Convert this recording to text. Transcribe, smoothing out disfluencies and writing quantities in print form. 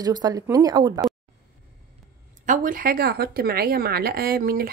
يوصلك مني أول بأول. أول حاجة هحط معايا معلقه من.